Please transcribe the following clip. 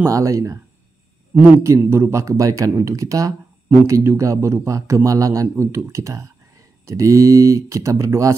Alaina. Mungkin berupa kebaikan untuk kita, mungkin juga berupa kemalangan untuk kita. Jadi kita berdoa.